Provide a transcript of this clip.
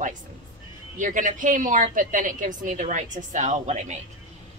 License. You're going to pay more, but then it gives me the right to sell what I make.